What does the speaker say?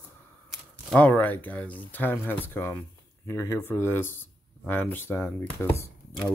Alright, guys, the time has come. You're here for this. I understand, because I